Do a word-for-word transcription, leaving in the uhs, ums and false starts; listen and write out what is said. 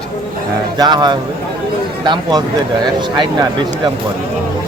হ্যাঁ, যা হয় হবে। দাম কত এটা? একশো ষাট না, বেশি দাম করে।